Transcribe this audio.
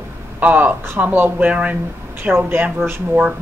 Kamala wearing Carol Danvers more.